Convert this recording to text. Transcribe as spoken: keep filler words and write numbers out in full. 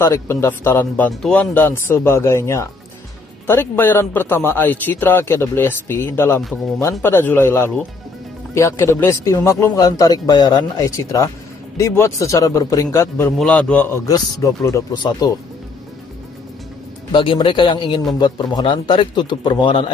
Tarikh pendaftaran bantuan dan sebagainya. Tarikh bayaran pertama i-Citra K W S P dalam pengumuman pada Julai lalu, pihak K W S P memaklumkan tarikh bayaran i-Citra dibuat secara berperingkat bermula dua Ogos dua ribu dua puluh satu. Bagi mereka yang ingin membuat permohonan, tarikh tutup permohonan.